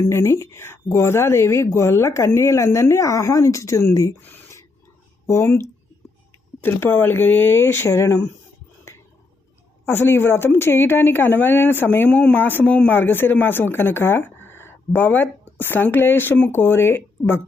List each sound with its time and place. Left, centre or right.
0.0 s speech: left
5.2 s speech: left
9.8 s speech: left